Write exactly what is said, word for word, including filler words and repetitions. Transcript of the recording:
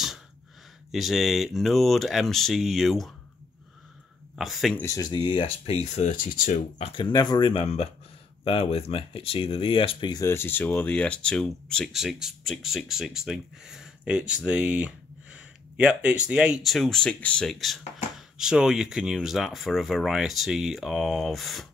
Is a Node M C U. I think this is the E S P thirty-two. I can never remember. Bear with me. It's either the E S P thirty-two or the E S two six six six six six thing. It's the, yep, it's the eight two six six. So you can use that for a variety of